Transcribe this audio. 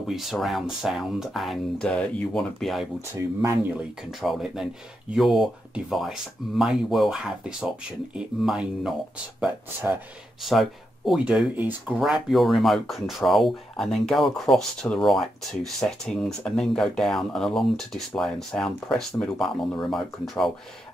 Dolby surround sound and you want to be able to manually control it, then your device may well have this option. It may not, but so all you do is grab your remote control and then go across to the right to settings and then go down and along to display and sound, press the middle button on the remote control.